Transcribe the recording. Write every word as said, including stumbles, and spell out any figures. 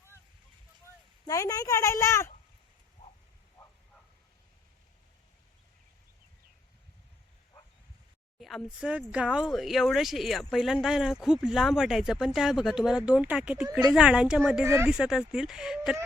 नाही नाही काढायला. आमचं गाव एवढं शे- पहिल्यांदा ना खूप लांब वाटायचं, पण त्या बघा तुम्हाला दोन टाके तिकडे झाडांच्या मध्ये जर दिसत असतील तर.